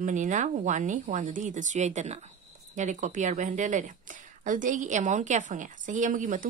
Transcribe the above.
ꯑꯃꯅꯤꯅ 1ꯅꯤ, 1ꯗꯨꯗꯤ ꯏꯗꯁꯨ ꯌꯥꯏꯗꯅ ꯌꯥꯔꯦꯀꯣ꯫ PR ꯕꯥꯏ 100 ꯂꯩꯔꯦ꯫ ꯑꯗꯨꯗꯤ ꯑꯩꯒꯤ ꯑꯦꯃꯥꯎꯟ ꯀꯌꯥ ꯐꯪꯉꯦ? ꯆꯍꯤ ꯑꯃꯒꯤ ꯃꯇꯨꯡ꯫